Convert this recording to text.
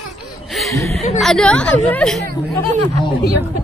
Ano?